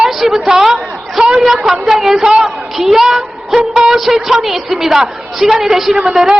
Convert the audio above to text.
11시부터 서울역 광장에서 귀향 홍보 실천이 있습니다. 시간이 되시는 분들은.